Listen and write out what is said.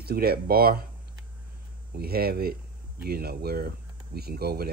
Through that bar, we have it, you know, where we can go over that.